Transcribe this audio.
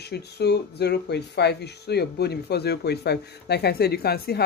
Should sew 0.5. You should sew your boning before 0.5. Like I said, you can see how